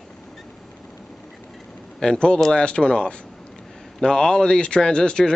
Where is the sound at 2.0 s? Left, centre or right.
Centre.